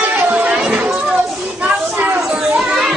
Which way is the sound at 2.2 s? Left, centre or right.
Centre.